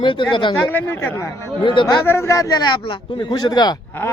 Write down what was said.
मिळतात का चांगले? चांगले मिळतात ना. मिळतात ना? बाजारच गाजलेला आहे आपला. तुम्ही खुश आहेत का?